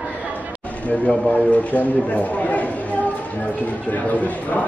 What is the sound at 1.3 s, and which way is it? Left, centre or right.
Speech, left.